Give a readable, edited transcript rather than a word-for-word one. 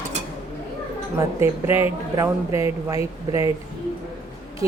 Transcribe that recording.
ಮತ್ತು bread, brown bread, white bread.